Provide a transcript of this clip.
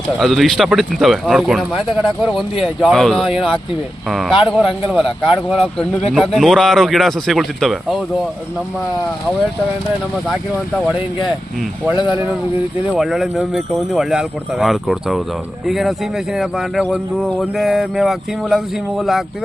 ಅದು ಇಷ್ಟಪಟ್ಟು ತಿಂತವೆ ನೋಡ್ಕೊಂಡು. ನಮ್ಮ ಮಾತ ಕಡೆ ಹಾಕೋರು ಒಂದೇ ಜೋಳ ಏನೋ ಹಾಕ್ತಿವಿ. ಕಾಡ್ಗೋರ್ ಹಂಗಲ್ವಲ್ಲ, ಕಾಡ್ಗೋರ ಕಣ್ಣು ಬೇಕಾದ್ರೆ ನೂರಾರು ಗಿಡ ಸಸ್ಯಗಳು ತಿಂತವೆ. ಹೌದು, ನಮ್ಮ ಅವು ಹೇಳ್ತವೆ ಅಂದ್ರೆ ನಮ್ಮ ಸಾಕಿರುವಂತ ಒಡೆಯನ್ಗೆ ಒಳ್ಳೇದಲ್ಲಿ ರೀತಿಯಲ್ಲಿ ಒಳ್ಳೊಳ್ಳೆ ಮೇವು ಮೇಯ್ಕೊಂಡು ಒಳ್ಳೆ ಹಾಲು ಕೊಡ್ತವೆ. ಹಾಲು ಕೊಡ್ತಾ, ಹೌದು ಹೌದು. ಈಗ ನಾವು ಸೀಮೆ ಏನಪ್ಪಾ ಅಂದ್ರೆ ಒಂದೇ ಮೇವು ಹಾಕಿ ಸೀಮೆ ಹುಲ್ಲು ಹಾಕಿ ಸೀಮೆ ಹುಲ್ಲು ಹಾಕ್ತಿವಿ.